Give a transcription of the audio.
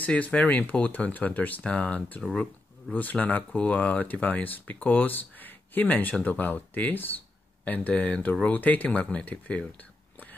This is very important to understand Ruslan Aqua device because he mentioned about this and then the rotating magnetic field.